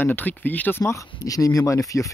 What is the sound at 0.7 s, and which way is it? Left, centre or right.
Speech, left.